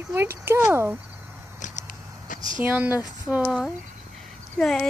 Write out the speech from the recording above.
Where'd he go? Is he on the floor?